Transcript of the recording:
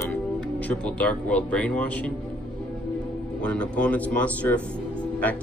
Triple Dark World Brainwashing. When an opponent's monster